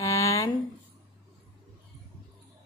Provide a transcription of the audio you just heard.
N.